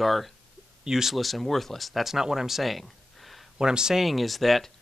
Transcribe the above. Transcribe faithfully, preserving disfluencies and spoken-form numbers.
Are useless and worthless. That's not what I'm saying. What I'm saying is that.